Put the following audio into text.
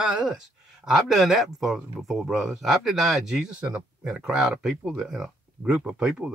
us. I've done that before, brothers. I've denied Jesus in a crowd of people, in a group of people.